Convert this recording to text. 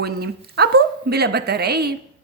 Або біля батареї.